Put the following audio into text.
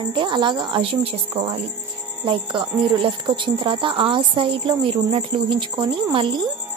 అంటే అలాగా అజ్యూమ్ చేసుకోవాలి. లైక్ మీరు లెఫ్ట్కి వచ్చిన తర్వాత ఆ సైడ్లో మీరు ఉన్నట్లు ఊహించుకొని మళ్ళీ.